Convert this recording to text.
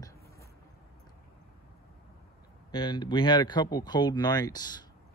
And we had a couple cold nights.